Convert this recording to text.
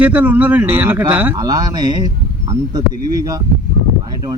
రచయితలు ఉన్నారండి వెనకట. అలానే అంత తెలివిగా రాయటం.